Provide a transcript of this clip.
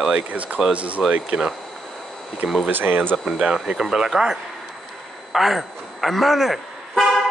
Like his clothes is like, you know, he can move his hands up and down. He can be like, "Arr, arr, I'm money."